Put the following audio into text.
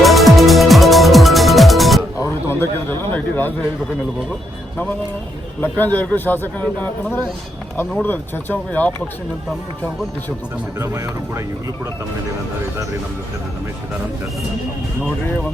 ಅವ್ರ ಜೊತೆ ಒಂದೇ ಕೇಂದ್ರ ಇಲ್ಲ, ನಾ ಇಡೀ ರಾಜ್ಯದಲ್ಲಿ ಎಲ್ಲಿ ಬೇಕಾದ್ರೆ ನಿಲ್ಬೋದು. ನಮ್ಮ ಲಖನ್ ಜಾರಕಿಹೊಳಿ ಶಾಸಕ ಹಾಕಂದ್ರೆ ಅದು ನೋಡಿದ್ರೆ ಚರ್ಚೆ ಮಾಡ್ಕೊಂಡು ಯಾವ ಪಕ್ಷ ನಿಲ್ತಾನ ವಿಚಾರ ಮಾಡ್ಕೊಂಡು ಡಿಸಿಷನ್ ತಗೊಂಡು. ಸಿದ್ದರಾಮಯ್ಯ ಅವರು ಕೂಡ ಈಗಲೂ ಕೂಡ ತಮ್ಮ ಮೇಲೆ ಏನಾದ್ರು ಇದ್ದಾರೆ, ನಮ್ಮ ಜೊತೆ ರಮೇಶ್ ಇದ್ದಾರೆ ಅಂತ ಹೇಳ್ತಾರೆ. ನೋಡ್ರಿ. ಒಂದು.